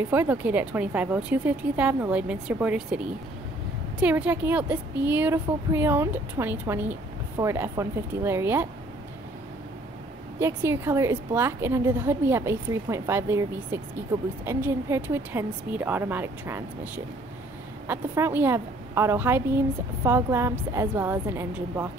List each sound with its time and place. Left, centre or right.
0.1 s a woman's voice: centre
10.4 s speech: centre